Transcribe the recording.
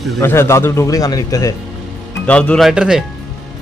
अच्छा, दादू डोगरी गाने लिखते थे, दादू राइटर थे।